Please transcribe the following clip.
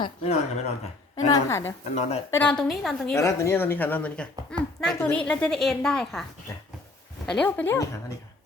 ไม่นอนค่ะไม่นอนค่ะ ไม่นอนค่ะเดี๋ยว นอนได้ ไปนอนตรงนี้นอนตรงนี้ นั่งตรงนี้ตรงนี้ค่ะนั่งตรงนี้ค่ะ อืมนั่งตรงนี้แล้วจะได้เอนได้ค่ะ ไปเร็วไปเร็ว นี่ค่ะนี่ค่ะ